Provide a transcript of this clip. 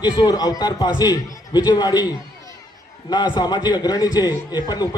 કિશોર અવતાર પાસી વિજયવાડી ના સામાજિક અગ્રણી છે, એ પણ.